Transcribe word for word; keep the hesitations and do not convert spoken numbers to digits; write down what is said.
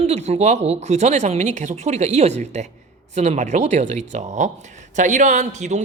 불구하고 그 전의 장면이 계속 소리가 이어질 때 쓰는 말이라고 되어져 있죠. 자, 이러한 비동